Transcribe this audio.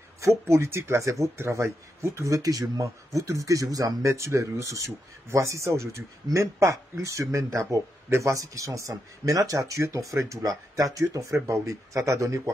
Vos politiques là, c'est votre travail. Vous trouvez que je mens. Vous trouvez que je vous emmerde sur les réseaux sociaux. Voici ça aujourd'hui. Même pas une semaine d'abord. Les voici qui sont ensemble. Maintenant, tu as tué ton frère Djoula. Tu as tué ton frère Baoulé. Ça t'a donné quoi?